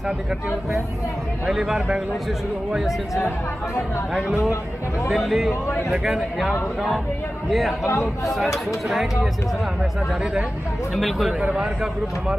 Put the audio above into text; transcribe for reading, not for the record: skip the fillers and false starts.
साथ इकट्ठे होते हैं। पहली बार बेंगलोर से शुरू हुआ ये सिलसिला, बेंगलोर, दिल्ली, लेकिन यहाँ गुड़गांव। ये हम लोग सोच रहे हैं कि ये सिलसिला हमेशा जारी रहे। बिल्कुल। परिवार का ग्रुप हमारा।